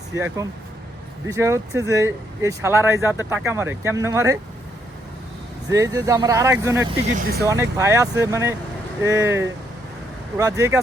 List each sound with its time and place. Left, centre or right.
0.1 s speech: centre
5.7 s speech: centre
7.2 s speech: right
7.4 s speech: centre